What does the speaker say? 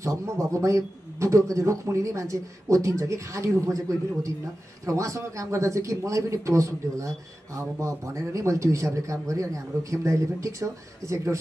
झम्म भएकोमै बुटो कति रुखमुनि नै मान्छे ओतिन्छ कि खाली रुखमा चाहिँ कोही पनि ओतिन्न। र उहाँसँग काम गर्दा चाहिँ के मलाई पनि प्लस हुन्थ्यो होला अब म भनेर नै मैले त्यो हिसाबले काम गरेँ। अनि हाम्रो खेम दाइले पनि ठिक छ, एक्टर।